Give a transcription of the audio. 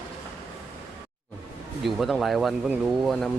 อยู่มาตั้งหลายวันเพิ่งรู้ว่าน้ำ